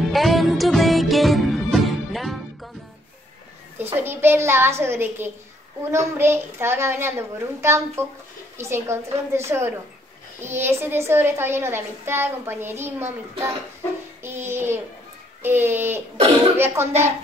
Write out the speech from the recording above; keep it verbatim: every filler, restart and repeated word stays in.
And to begin. Tesoro y Perla va sobre que un hombre estaba caminando por un campo y se encontró un tesoro. Y ese tesoro estaba lleno de amistad, compañerismo, amistad. Y eh, lo volvió a esconder.